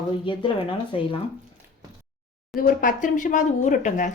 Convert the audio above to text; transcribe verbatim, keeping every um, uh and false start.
எதில் வேணாலும் செய்யலாம். இது ஒரு பத்து நிமிஷமாவது ஊறட்டுங்க.